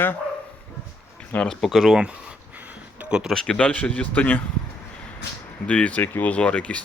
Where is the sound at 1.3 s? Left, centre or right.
Left.